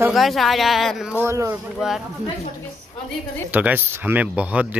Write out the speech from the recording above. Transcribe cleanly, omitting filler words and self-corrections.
तो गाइस आज आया अनमोल और बुआर। तो गाइस हमें बहुत।